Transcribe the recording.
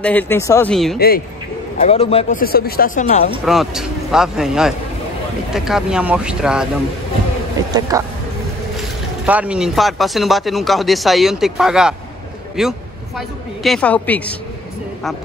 Ele tem sozinho, viu? Ei, agora o banco você soube estacionar, viu? Pronto, lá vem, olha. Eita cabinha amostrada, mano. Eita Para, menino, para, pra você não bater num carro desse aí, eu não tenho que pagar. Viu? Faz o Pix. Quem faz o Pix? Ah,